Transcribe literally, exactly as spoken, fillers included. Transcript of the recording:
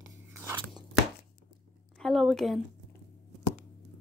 Hello again.